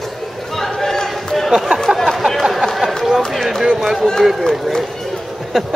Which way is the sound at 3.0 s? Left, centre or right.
Centre.